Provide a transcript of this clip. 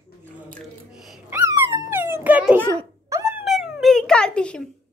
Amanın benim kardeşim. Aman benim kardeşim.